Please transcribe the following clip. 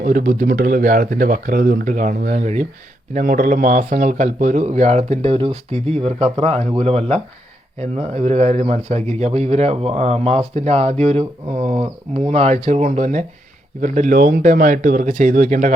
ഒരു ബുദ്ധിമുട്ടുകൾ വ്യാഴത്തിന്റെ വക്രഗതി കൊണ്ടിട്ട് കാണുവാൻ കഴിയും. പിന്നെ അങ്ങോട്ടുള്ള മാസങ്ങൾക്ക് അല്പം ഒരു വ്യാഴത്തിന്റെ ഒരു സ്ഥിതി ഇവർക്ക് അത്ര അനുകൂലമല്ല എന്ന് ഇവർ കാര്യം മനസ്സിലാക്കിയിരിക്കുക. അപ്പോൾ ഇവരെ മാസത്തിന്റെ ആദ്യ ഒരു 3 ആഴ്ചകൾ കൊണ്ട് തന്നെ ഇവരുടെ ലോങ് ടൈം ആയിട്ട് ഇവർക്ക് ചെയ്തു വെക്കേണ്ട.